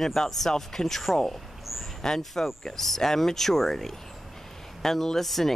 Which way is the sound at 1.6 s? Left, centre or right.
Centre.